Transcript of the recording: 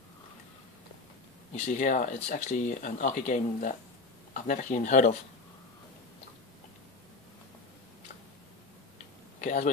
You see here, it's actually an arcade game that I've never actually even heard of. Okay, as we're